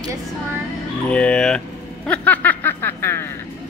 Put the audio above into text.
This one? Yeah.